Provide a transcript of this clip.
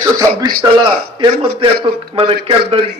126 তলা, এর মধ্যে এত মানে কেরদারি।